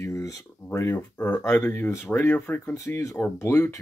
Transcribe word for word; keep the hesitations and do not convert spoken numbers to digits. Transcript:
Use radio, or either use radio frequencies or Bluetooth.